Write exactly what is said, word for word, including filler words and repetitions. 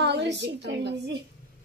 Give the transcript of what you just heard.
Alır şekerinizi.